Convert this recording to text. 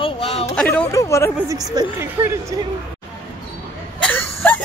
Oh wow. I don't know what I was expecting her to do.